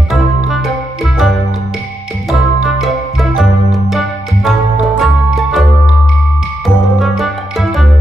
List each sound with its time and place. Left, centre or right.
0.1 s music: centre
2.6 s music: centre
7.0 s music: centre